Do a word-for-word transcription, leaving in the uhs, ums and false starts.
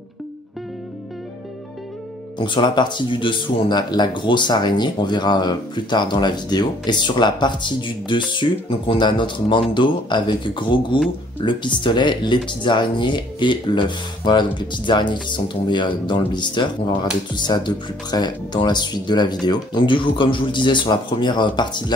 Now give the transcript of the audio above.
Donc sur la partie du dessous, on a la grosse araignée, on verra plus tard dans la vidéo. Et sur la partie du dessus, donc on a notre Mando avec Grogu, le pistolet, les petites araignées et l'œuf. Voilà donc les petites araignées qui sont tombées dans le blister. On va regarder tout ça de plus près dans la suite de la vidéo. Donc du coup, comme je vous le disais, sur la première partie de la